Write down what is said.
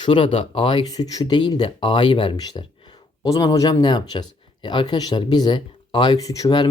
Şurada a eksi 3'ü değil de a'yı vermişler. O zaman hocam ne yapacağız? Arkadaşlar bize a eksi 3'ü verme.